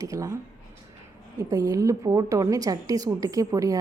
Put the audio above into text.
ஊற்றிக்கலாம். இப்போ எள் போட்ட உடனே சட்டி சூட்டுக்கே பொரிய.